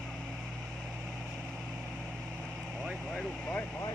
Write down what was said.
ถอยถอยลูกถอยถอย